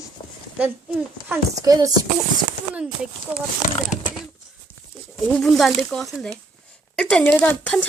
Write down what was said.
난, 그래도 10분은 될 것 같은데, 5분도 안 될 것 같은데. 일단 여기다 탄.